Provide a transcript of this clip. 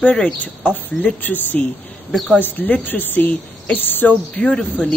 Spirit of literacy, because literacy is so beautifully.